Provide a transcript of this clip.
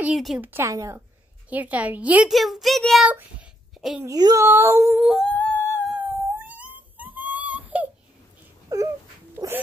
YouTube channel. Here's our YouTube video. Enjoy!